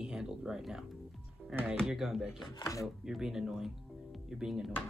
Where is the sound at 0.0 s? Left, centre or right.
Centre.